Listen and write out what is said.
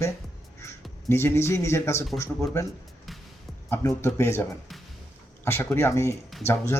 নিজে নিজেই নিজের কাছে প্রশ্ন করবেন, আপনি উত্তর পেয়ে যাবেন। আশা করি আমি যা বোঝা।